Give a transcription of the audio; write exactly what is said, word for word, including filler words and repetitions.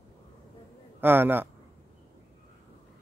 Ha, nak.